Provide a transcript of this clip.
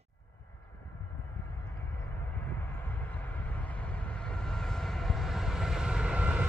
(no speech)